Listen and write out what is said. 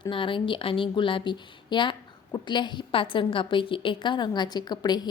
नारंगी आणि गुलाबी या कुठल्याही पाच रंगापैकी एका रंगाचे कपडे हे.